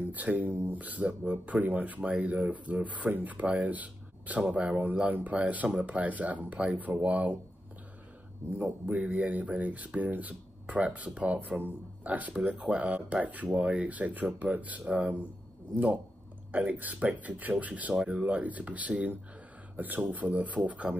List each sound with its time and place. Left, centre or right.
0.1 s speech: right
8.5 s speech: right